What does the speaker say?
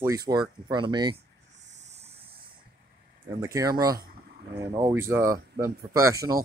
Police work in front of me and the camera, and always been professional.